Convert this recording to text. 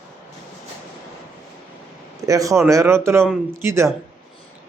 এখন এর অর্থ কিদা।